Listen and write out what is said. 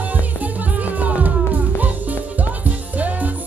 ¿Cómo dice el pasito? 1, 2, 3.